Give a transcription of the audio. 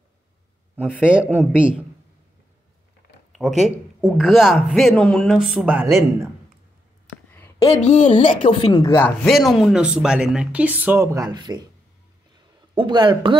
Mwen fè yon B. Ok? Ou grave non moun nan sou balèn nan. Ebyen, lè ke ou fin grave non moun nan sou balèn nan, kisa w pral fè? Ou pral pran.